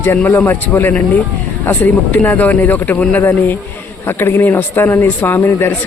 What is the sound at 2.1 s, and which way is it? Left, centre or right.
A man's voice, left.